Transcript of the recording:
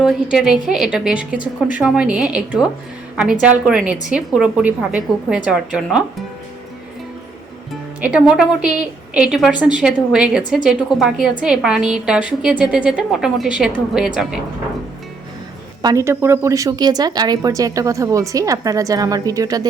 হিটে রেখে এটা বেশ কিছুক্ষণ সময় নিয়ে একটু আমি জাল করে নিচ্ছি পুরোপুরিভাবে কুক হয়ে যাওয়ার জন্য। এটা মোটামুটি 80% সেদ্ধ হয়ে গেছে, যেটুকু বাকি আছে এই পানিটা শুকিয়ে যেতে যেতে মোটামুটি সেদ্ধ হয়ে যাবে। পানিটা পুরোপুরি শুকিয়ে যাক। আর এই পর্যায়ে একটা কথা বলছি, আপনারা যারা আমার ভিডিওটা